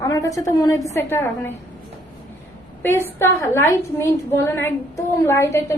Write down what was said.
আমার কাছে তো মনে হইতেছে একটা মানে পেস্তা লাইট মিন্ট বলেন, একদম লাইট একটা।